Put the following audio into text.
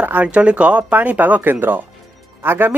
ଆଞ୍ଚଳିକ ପାଣିପାଗ କେନ୍ଦ୍ର। ଆଗାମୀ।